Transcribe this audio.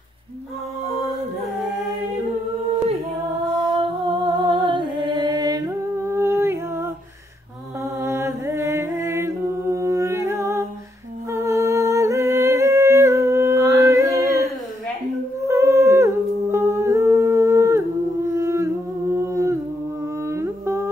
Alleluia, alleluia, alleluia, alleluia. On blue, ready?